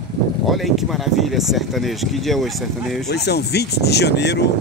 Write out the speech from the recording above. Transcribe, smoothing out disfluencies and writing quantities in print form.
Olha aí que maravilha, sertanejo. Que dia é hoje, sertanejo? Hoje são 20 de janeiro.